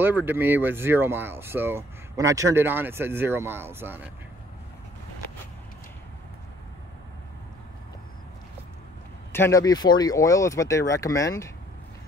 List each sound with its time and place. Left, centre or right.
0.0 s speech: centre
9.3 s speech: centre